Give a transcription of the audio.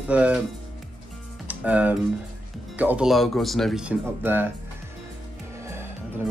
Got all the logos and everything up there. I don't know.